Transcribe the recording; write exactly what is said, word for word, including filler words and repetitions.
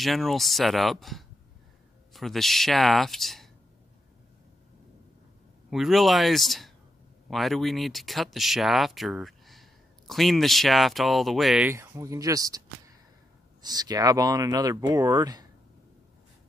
General setup for the shaft. We realized, why do we need to cut the shaft or clean the shaft all the way? We can just scab on another board.